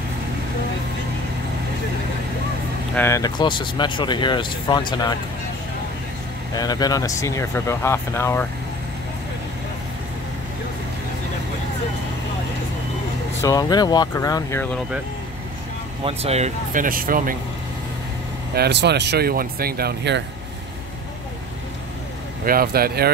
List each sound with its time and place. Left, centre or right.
2.9 s speech: centre
6.5 s speech: centre
13.4 s speech: centre
16.0 s speech: right
18.5 s speech: right
22.4 s speech: right